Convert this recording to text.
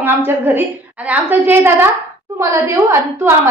आमच्या घरी आणि आमचा जय दादा तुम्हाला देऊ आणि तू आम्हाला.